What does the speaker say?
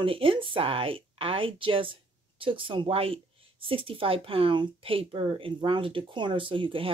On the inside, I just took some white 65-pound paper and rounded the corner so you could have